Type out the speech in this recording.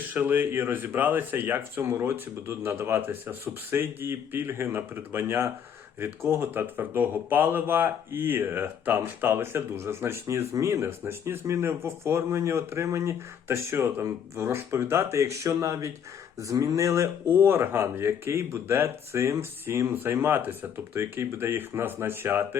Вирішили і розібралися, як в цьому році будуть надаватися субсидії, пільги на придбання рідкого та твердого палива. І там сталися дуже значні зміни в оформленні, отриманні. Та що там розповідати, якщо навіть змінили орган, який буде цим всім займатися, тобто який буде їх назначати.